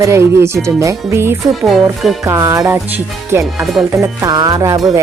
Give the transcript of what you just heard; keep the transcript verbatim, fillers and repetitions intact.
വരെ എഴുതി വെച്ചിട്ടുണ്ട്. ബീഫ്, പോർക്ക്, കാട, ചിക്കൻ, അതുപോലെ തന്നെ താറാവ്.